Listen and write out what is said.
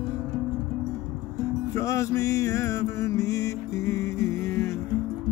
Draws me ever near.